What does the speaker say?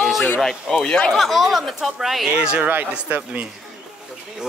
Asia right. Oh yeah. I got all on the top right. Asia right disturbed me.